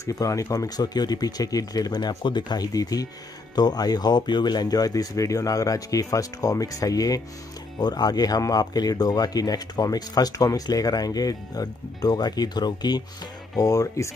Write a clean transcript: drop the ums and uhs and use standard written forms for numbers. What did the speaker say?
की पुरानी कॉमिक्स होती है और ये पीछे की डिटेल मैंने आपको दिखा ही दी थी। तो I hope you will enjoy this video. Nagraj की फर्स्ट कॉमिक्स है ये, और आगे हम आपके लिए डोगा की next comics, first comics लेकर आएंगे डोगा की, ध्रुव की। और इस।